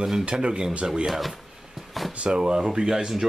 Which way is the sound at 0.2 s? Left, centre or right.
Right.